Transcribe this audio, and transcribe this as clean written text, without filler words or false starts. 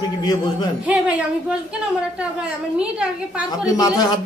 আপনি কি বিয়ে বসবেন? হ্যাঁ ভাই, আমি বসবো। কেন আমার একটা ভাই, আমার মেয়েটাকে পার করে আপনি মাথায় হাত।